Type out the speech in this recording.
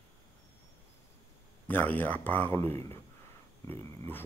Il n'y a rien à part le